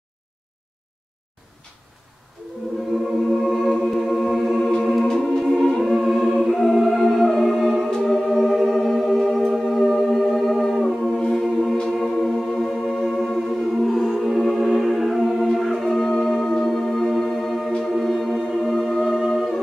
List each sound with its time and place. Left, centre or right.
3.4 s a capella: centre
4.6 s music: centre